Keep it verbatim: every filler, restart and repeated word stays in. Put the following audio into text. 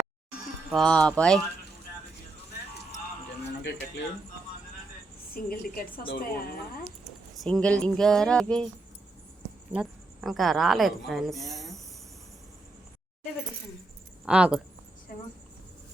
బాబాయ్. టికెట్లు. Single tickets వస్తాయా? సింగిల్ సింగర్ ఇంకా రాలేదు ఫ్రెండ్స్. పెట్టేసాను. ఆగు. శ్రమ.